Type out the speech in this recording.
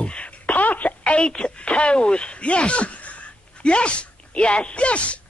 Pot 8 toes. Yes. Yes. Yes. Yes.